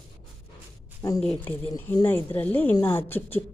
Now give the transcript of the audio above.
ಹಂಗೆ ಇಟ್ಟಿದ್ದೀನಿ. ಇನ್ನು ಇದರಲ್ಲಿ ಇನ್ನು ಚಿಕ್ಕ ಚಿಕ್ಕ.